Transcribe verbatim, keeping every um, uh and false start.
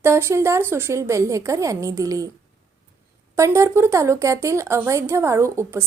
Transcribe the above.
तहसीलदार सुशील बेल्हेकर यांनी दिली. पंढरपूर तालुक्यातील अवैध वाळू उपसा.